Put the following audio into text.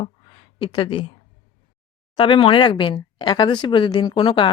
ইত্যাদি। তবে মনে রাখবেন, একাদশী ব্রতের দিন কোনো